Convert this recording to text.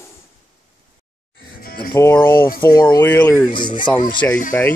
The poor old four-wheelers in some shape, eh?